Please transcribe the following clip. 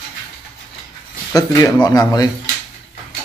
Cất cái điện gọn gàng vào đi.